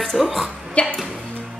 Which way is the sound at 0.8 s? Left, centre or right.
Left.